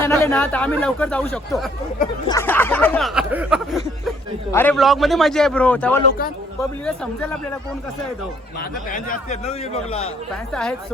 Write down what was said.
आले ना तर आम्ही लवकर जाऊ शकतो. अरे, ब्लॉग मध्ये मजा आहे ब्रो. तेव्हा लोकां पब्लिकला समजेल आपल्याला कोण कसं आहे तो. माझा फॅन जास्त आहेत ना तुझे बघला. फॅन्स आहेत.